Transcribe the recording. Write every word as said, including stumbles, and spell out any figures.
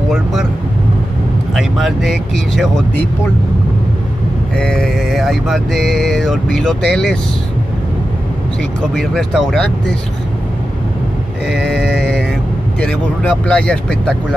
Walmart, hay más de quince Home Depot, eh, hay más de dos mil hoteles, cinco mil restaurantes. Eh, tenemos una playa espectacular.